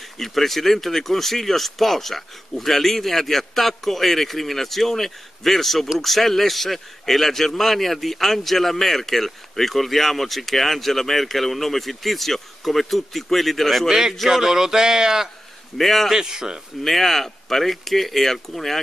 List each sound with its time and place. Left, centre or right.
0.0 s a man's voice: centre
13.8 s speech: centre
15.8 s speech: centre
16.1 s speech: centre
16.8 s speech: centre